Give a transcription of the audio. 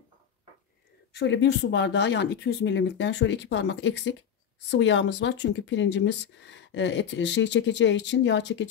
Şöyle bir su bardağı, yani 200 milimlikten şöyle iki parmak eksik sıvı yağımız var. Çünkü pirincimiz çekeceği için, yağ çekeceği.